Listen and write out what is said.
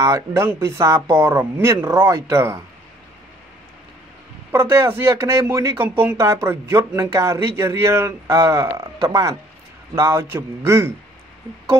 ឲ្យដឹងពីសារព័ត៌មាន Reuters។ ប្រទេសអាស៊ីអាគ្នេយ៍មួយនេះកំពុងតែប្រយុទ្ធនឹងការរីករាលត្បាតដោយជំងឺ